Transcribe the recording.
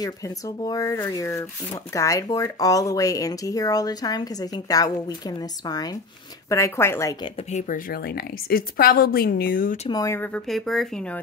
Your pencil board or your guide board all the way into here all the time, because I think that will weaken the spine. But I quite like it. The paper is really nice. It's probably new Tomoe River paper if you know.